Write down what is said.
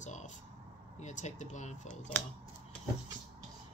Off. Yeah, take the blindfolds off.